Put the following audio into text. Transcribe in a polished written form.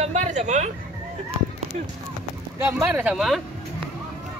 Gambar sama. Gambar sama.